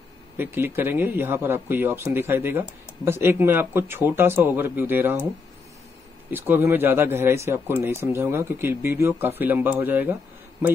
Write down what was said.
पे क्लिक करेंगे, यहाँ पर आपको ये ऑप्शन दिखाई देगा। बस एक मैं आपको छोटा सा ओवरव्यू दे रहा हूँ, इसको अभी मैं ज़्यादा गहराई से आपको नहीं समझाऊंगा क्योंकि वीडियो काफ़ी लंबा हो जाएगा। मैं